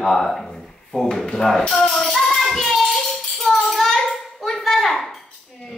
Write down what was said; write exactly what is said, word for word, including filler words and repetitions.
A, Vogel, drei. Papagei, Vogel und Fasan.